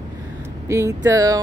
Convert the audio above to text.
Então,